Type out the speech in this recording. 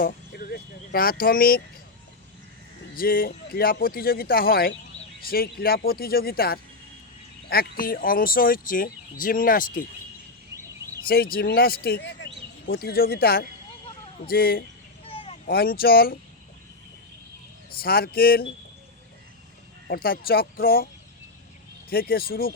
প্রাথমিক যে ক্রীড়া প্রতিযোগিতা হয়, সেই ক্রীড়া প্রতিযোগিতার একটি অংশ হচ্ছে জিমনাস্টিক। সেই জিমনাস্টিক প্রতিযোগিতার যে অঞ্চল, সার্কেল অর্থাৎ চক্র থেকে শুরু।